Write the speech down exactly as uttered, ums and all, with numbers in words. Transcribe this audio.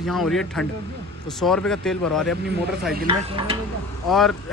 यहाँ हो रही है ठंड, तो सौ रुपये का तेल भरवा रहे हैं अपनी मोटरसाइकिल में। और।